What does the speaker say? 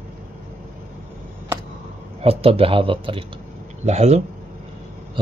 حطه بهذا الطريقة، لاحظوا.